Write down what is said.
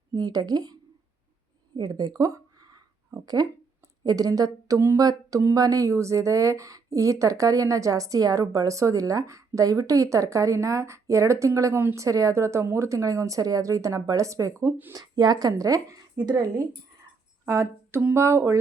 ನೀಟಾಗಿ ಇಡಬೇಕು. ಓಕೆ, ಇದರಿಂದ ತುಂಬ ತುಂಬಾ ಯೂಸ್ ಇದೆ. ಈ ತರಕಾರಿಯನ್ನು ಜಾಸ್ತಿ ಯಾರೂ ಬಳಸೋದಿಲ್ಲ. ದಯವಿಟ್ಟು ಈ ತರಕಾರಿನ 2 ತಿಂಗಳಿಗೊಂದು ಸರಿ ಆದರೂ ಅಥವಾ 3 ತಿಂಗಳಿಗೊಂದು ಸರಿ ಆದರೂ ಇದನ್ನು ಬಳಸಬೇಕು. ಯಾಕಂದರೆ ಇದರಲ್ಲಿ ತುಂಬ ಒಳ್ಳೆ.